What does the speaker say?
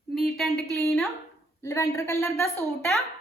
Neat and clean lavender colour the suit آ۔